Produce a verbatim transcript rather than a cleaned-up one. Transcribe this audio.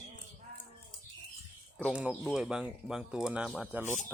กรงนกด้วยบางบางตัวน้ำอาจจะลด